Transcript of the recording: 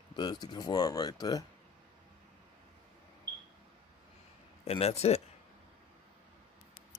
There's the cover art right there. And that's it.